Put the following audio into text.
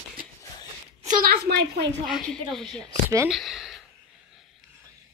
So that's my point, so I'll keep it over here. Spin.